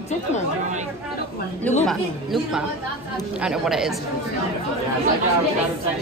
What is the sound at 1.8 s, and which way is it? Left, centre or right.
Speech, centre.